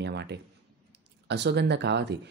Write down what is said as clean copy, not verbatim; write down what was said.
માટે. અશ્વગંધા ખાવાથી.